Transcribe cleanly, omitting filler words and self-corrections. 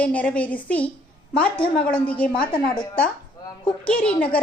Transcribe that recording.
ನೆರವೇರಿಸಿ ಮಾಧ್ಯಮಗಳೊಂದಿಗೆ ಮಾತನಾಡುತ್ತಾ, ಹುಕ್ಕೇರಿ ನಗರ.